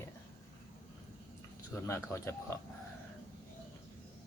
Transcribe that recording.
ส่วนมากเขาจะเพาะ